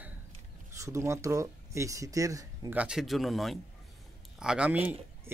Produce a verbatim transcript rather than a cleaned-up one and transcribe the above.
শুধুমাত্র এই শীতের গাছের জন্য নয়, আগামী।